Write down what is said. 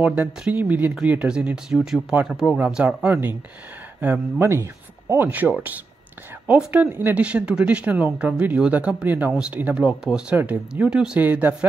More than 3 million creators in its YouTube partner programs are earning money on Shorts, often in addition to traditional long-term video, the company announced in a blog post Thursday. YouTube said the